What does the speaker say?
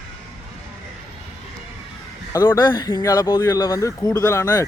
அதோட இங்கால பகுதிகளில் வந்து கூடுதலான